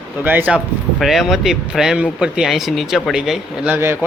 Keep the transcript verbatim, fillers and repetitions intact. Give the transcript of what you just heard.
તો ગાઈસ, આ ફ્રેમ હતી, ફ્રેમ ઉપરથી અહીંથી નીચે પડી ગઈ, એટલે કે.